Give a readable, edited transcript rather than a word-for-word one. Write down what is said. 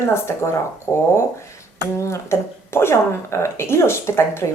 Roku ten poziom, ilość pytań.